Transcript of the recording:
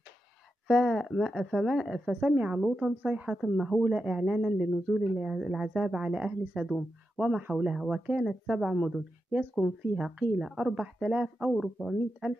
فسمع لوطا صيحة مهولة إعلانا لنزول العذاب على أهل سدوم وما حولها، وكانت 7 مدن يسكن فيها قيل 4000 أو 400,000.